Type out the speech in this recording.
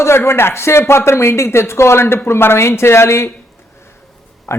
అటువంటి అక్షయ పాత్ర మీ ఇంటికి తెచ్చుకోవాలంటే ఇప్పుడు మనం ఏం చేయాలి?